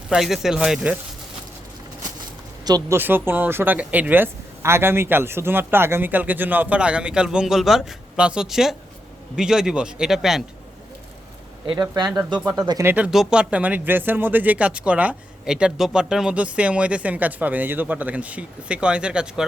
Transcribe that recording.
প্রাইসে সেল হয় এই ড্রেস, 1400-1500 টাকা এই ড্রেস। আগামীকাল, শুধুমাত্র আগামীকালকের জন্য অফার, আগামীকাল মঙ্গলবার প্লাস হচ্ছে বিজয় দিবস। এটা প্যান্ট, এটা প্যান্ট আর দোপাট্টা দেখেন, এটার দোপাট্টা মানে ড্রেসের মধ্যে যে কাজ করা, এটার দোপাট্টার মধ্যে সেম ওয়েতে সেম কাজ পাবেন। এই যে দোপাট্টা দেখেন, সিকোয়েন্সের কাজ করা।